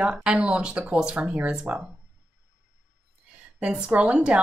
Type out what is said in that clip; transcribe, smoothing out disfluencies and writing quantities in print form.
and launch the course from here as well. Then scrolling down,